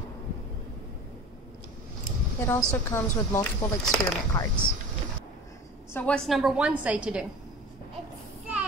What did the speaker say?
It also comes with multiple experiment cards. So what's number one say to do? It